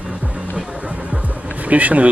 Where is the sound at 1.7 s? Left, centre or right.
Right.